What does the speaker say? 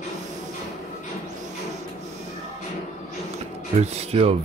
It's still